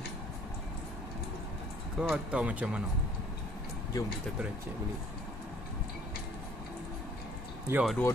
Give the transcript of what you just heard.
Ke atau macam mana? Jom kita try check balik. Ya, dua.